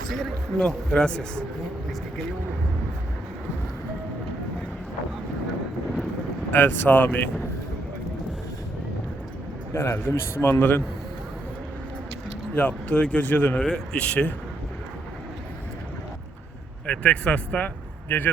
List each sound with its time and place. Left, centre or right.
0.1 s speech: centre
6.5 s a man's voice: left
9.7 s a man's voice: left
12.5 s speech: left
16.8 s a man's voice: left